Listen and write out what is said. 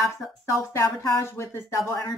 Self-sabotage with this devil energy.